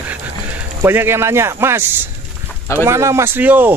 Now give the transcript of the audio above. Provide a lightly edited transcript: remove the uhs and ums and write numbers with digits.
Banyak yang nanya, Mas, kemana Mas Rio?